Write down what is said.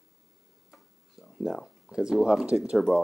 So. No, because you will have to take the turbo out.